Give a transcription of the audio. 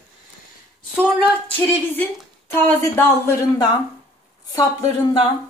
Sonra kerevizin taze dallarından, saplarından.